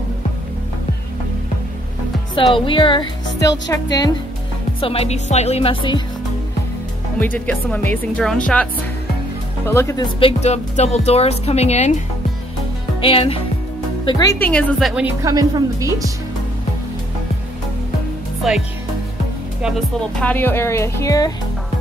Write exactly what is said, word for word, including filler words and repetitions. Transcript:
So we are still checked in, so it might be slightly messy. And we did get some amazing drone shots. But look at this big double doors coming in. And the great thing is, is that when you come in from the beach, it's like you have this little patio area here.